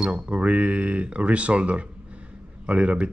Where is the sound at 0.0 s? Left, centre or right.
Right.